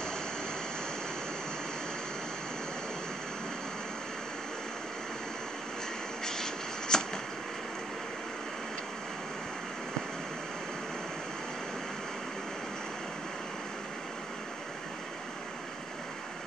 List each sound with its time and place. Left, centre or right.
6.2 s shuffle: centre